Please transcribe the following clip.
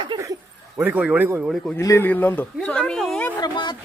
ಒಳಿಕೋಗಿ ಒಳಿಕೋಗಿ ಒಳಿಕೋಗಿ, ಇಲ್ಲಿ ಇಲ್ಲಿ ಇಲ್ಲೊಂದು. ಸ್ವಾಮಿ ಪರಮಾತ್ಮ.